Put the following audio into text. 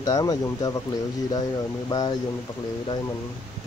8 là dùng cho vật liệu gì đây, rồi 13 là dùng vật liệu gì đây. Mình.